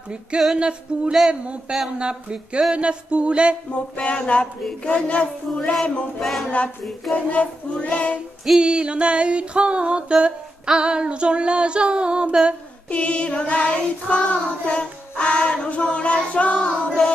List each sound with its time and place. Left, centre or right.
0.6 s music: right
3.7 s child singing: left
5.7 s a sound: centre
6.5 s child singing: left
8.5 s music: centre
12.9 s child singing: left